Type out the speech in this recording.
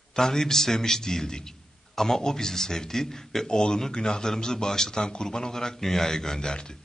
Tanrı'yı biz sevmiş değildik. Ama O bizi sevdi ve oğlunu günahlarımızı bağışlatan kurban olarak dünyaya gönderdi.